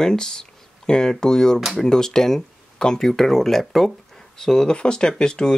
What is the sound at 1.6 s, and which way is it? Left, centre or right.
Speech, centre.